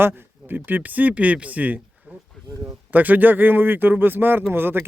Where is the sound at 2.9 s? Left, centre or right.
Right.